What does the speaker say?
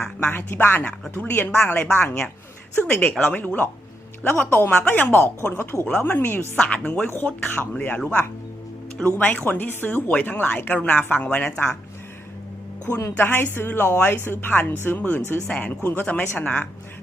มาให้ที่บ้านอะทุเรียนบ้างอะไรบ้างเงี้ยซึ่งเด็กๆเราไม่รู้หรอก แล้วพอโตมาก็ยังบอกคนเขาถูกแล้วมันมีอยู่ศาสตร์หนึ่งเว้ยโคตรขำเลยอะรู้ป่ะ รู้ไหมคนที่ซื้อหวยทั้งหลายกรุณาฟังไว้นะจ๊ะ คุณจะให้ซื้อร้อยซื้อพันซื้อหมื่นซื้อแสน คุณก็จะไม่ชนะ